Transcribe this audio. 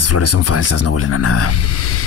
Flores son falsas, no huelen a nada.